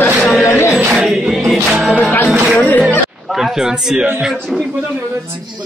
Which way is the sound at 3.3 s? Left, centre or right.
Centre.